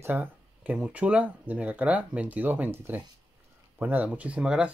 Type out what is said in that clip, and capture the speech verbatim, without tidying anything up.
Esta que es muy chula, de Mega Crack veintidós veintitrés. Pues nada, muchísimas gracias.